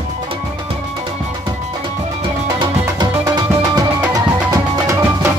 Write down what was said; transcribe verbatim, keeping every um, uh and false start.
(no speech)